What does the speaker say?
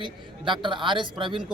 Doctor RS Praveen.